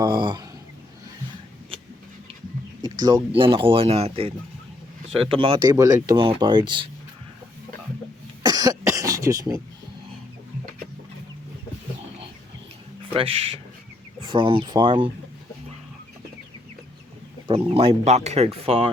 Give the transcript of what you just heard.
Itlog na nakuha natin. So ito mga table egg to, mga pards. Excuse me. Fresh from farm, from my backyard farm.